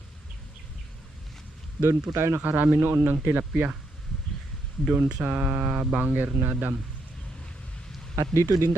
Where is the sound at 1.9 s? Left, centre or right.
Right.